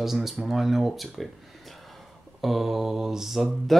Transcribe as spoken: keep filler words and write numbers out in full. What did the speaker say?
Связанной с мануальной оптикой. Задача.